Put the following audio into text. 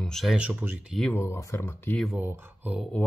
Un senso positivo, affermativo o